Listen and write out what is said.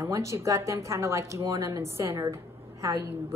And once you've got them kind of like you want them and centered how you